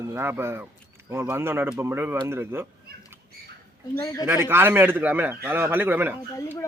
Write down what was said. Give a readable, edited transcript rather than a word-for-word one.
அப்போ உங்களுக்கு வந்தோன்னு அடுப்ப மட்டும் வந்திருக்கு. இல்லாட்டி காலமே எடுத்துக்கலாமே. காலமே பள்ளிக்கூடம் என்ன?